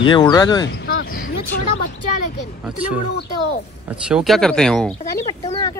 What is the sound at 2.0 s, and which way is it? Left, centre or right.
Speech, left.